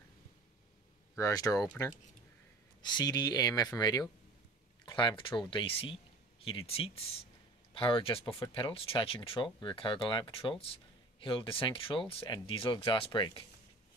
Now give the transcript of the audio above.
Garage door opener, CD AM FM radio, climate control with AC, heated seats, power adjustable foot pedals, traction control, rear cargo lamp controls, hill descent controls, and diesel exhaust brake.